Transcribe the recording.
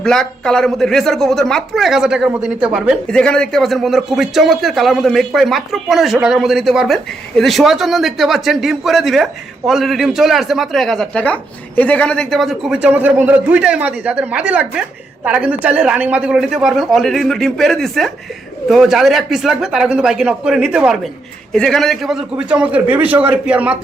Black কালারের মধ্যে racer কবুতর মাত্র 1000 টাকার মধ্যে নিতে পারবেন। এই যেখানে দেখতে পাচ্ছেন বন্ধুরা, খুবই চমৎকার কালার মধ্যে মেঘ পাই মাত্র 1500 টাকার মধ্যে নিতে পারবেন। এই যে সোয়াচন্দন দেখতে পাচ্ছেন, ডিম করে দিবে, অলরেডি ডিম চলে আসছে, মাত্র 1000 টাকা। এই যেখানে দেখতে পাচ্ছেন খুবই চমৎকার বন্ধুরা, দুইটাই মাদি, যাদের মাদি লাগবে তারা কিন্তু চাইলে রানিং মাদিগুলো নিতে পারবেন, অলরেডি কিন্তু ডিম পেরে দিচ্ছে। তো যাদের এক পিস লাগবে তারা কিন্তু বাইকে নক করে নিতে পারবেন। এই যেখানে দেখতে পাচ্ছেন খুবই চমৎকার বেবি সহকারে পেয়ার মাত্র।